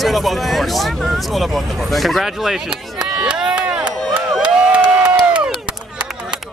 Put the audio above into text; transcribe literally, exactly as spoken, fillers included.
It's all about the horse. It's all about the horse. Congratulations.